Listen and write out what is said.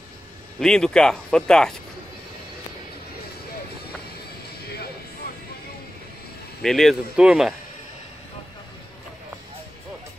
Lindo carro, fantástico. Beleza, turma?